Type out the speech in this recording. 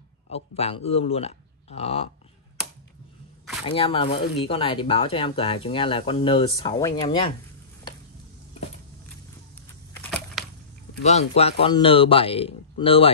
Ốc vàng ươm luôn ạ. Đó. Anh em mà ưng ý con này thì báo cho em cửa hàng chúng em là con N6 anh em nhé. Vâng, qua con N7. N7.